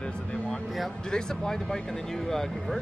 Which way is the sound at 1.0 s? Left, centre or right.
Centre.